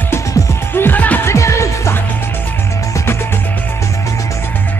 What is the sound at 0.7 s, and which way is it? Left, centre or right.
Music, left.